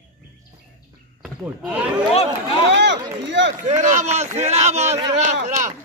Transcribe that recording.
সেরা বল, সেরা বল, সেরা সেরা।